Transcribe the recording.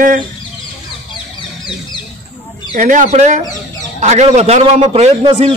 એને આપણે આગળ વધારવામાં પ્રયત્નશીલ.